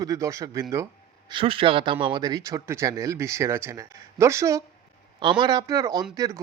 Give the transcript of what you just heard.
শুধু দর্শকবৃন্দ, সুস্বাগতম আমাদের এই ছোট্ট চ্যানেল বিশ্বের রচনা। দর্শক, আমার আপনার অন্তের।